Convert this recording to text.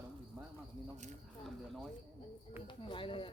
มากมากกว่านี้เนาะมันเหลือน้อย ไม่ไหวเลยอะ